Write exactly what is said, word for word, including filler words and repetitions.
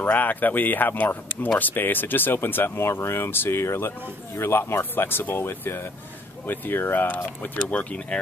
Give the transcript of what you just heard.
Rack. That way you have more more space. It just opens up more room, so you're you're a lot more flexible with uh, with your uh, with your working area.